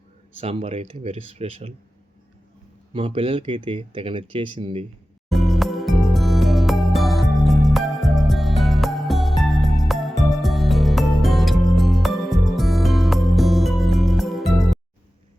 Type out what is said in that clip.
సాంబార్ అయితే very special. మా పిల్లలకైతే తెగ నచ్చేసింది.